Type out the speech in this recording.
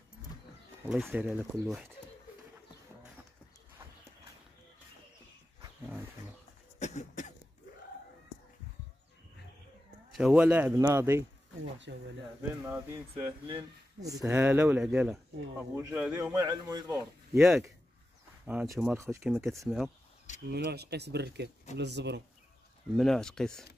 الله يسهل على كل واحد. هو لاعب ناضي. والله هو لاعبين ناضيين ساهلين، السهاله والعقاله. أبو جادي هما يعلموا يدور ياك. ها أنتم الخوت كما كتسمعوا، ممنوع تقيس بالركاب ولا الزبرون، ممنوع تقيس.